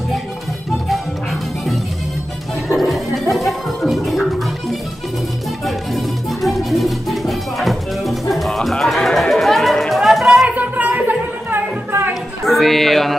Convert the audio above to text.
Otra vez, otra vez, otra vez, otra vez. Sí, van a